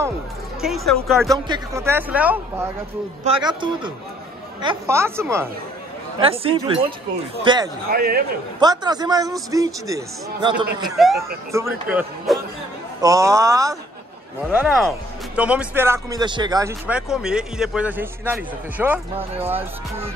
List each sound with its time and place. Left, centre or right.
0.6 s a man's voice: centre
7.9 s a man's voice: right
8.5 s a man's voice: centre
11.0 s a man's voice: centre